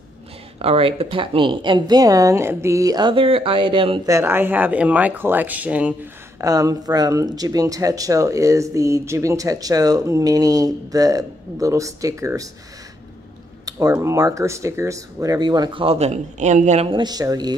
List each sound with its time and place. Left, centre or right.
0.6 s speech: right
13.7 s speech: centre